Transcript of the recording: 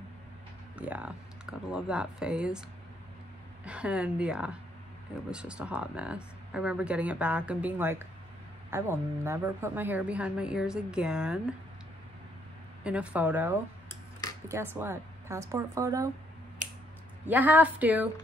Yeah, gotta love that phase. And yeah, it was just a hot mess. I remember getting it back and being like, I will never put my hair behind my ears again in a photo. But guess what? Passport photo? You have to.